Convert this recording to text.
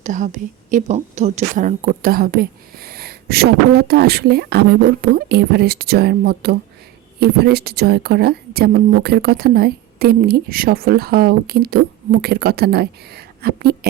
হবে এবং ধৈর্য ধারণ করতে হবে। সফলতা আসলে আমি বলবো এভারেস্ট জয়ের মতো। এভারেস্ট জয় করা যেমন মুখের কথা নয়, তেমনি সফল হওয়াও কিন্তু মুখের কথা নয়। আপনি।